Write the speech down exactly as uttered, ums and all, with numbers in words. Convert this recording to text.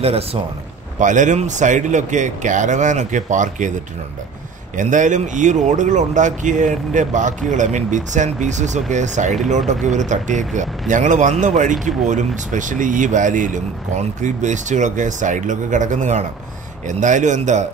രസമാണ്. പലരും സൈഡിലൊക്കെ കാരവാനൊക്കെ പാർക്ക് ചെയ്തിട്ടുണ്ട്. എന്തായാലും ഈ റോഡുകൾ ഉണ്ടാക്കിയതിന്റെ ബാക്കികൾ, I mean bits and pieces ഒക്കെ സൈഡിലോട്ടൊക്കെ ഇവർ തട്ടിയേക്കുക. ഞങ്ങൾ വന്ന വഴിക്ക് പോലും സ്പെഷ്യലി ഈ വാലിയിലും കോൺക്രീറ്റ് വേസ്റ്റുകളൊക്കെ സൈഡിലൊക്കെ കിടക്കുന്ന കാണാം. എന്തായാലും എന്താ.